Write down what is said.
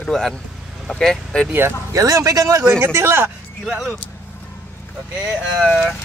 Keduaan. Oke, ready ya. Ya lu yang pegang lah, gue yang nyetir lah. Gila lu. Oke.